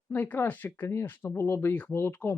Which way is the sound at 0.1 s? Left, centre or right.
Left.